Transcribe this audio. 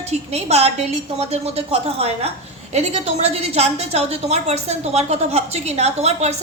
ঠিক নেই বা ডেলি তোমাদের মধ্যে কথা হয় না। এদিকে তোমরা যদি জানতে চাও যে তোমার পার্সন তোমার কথা ভাবছে কি না, তোমার পার্সন।